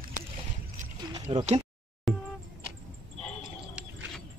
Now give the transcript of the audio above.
Ro kin.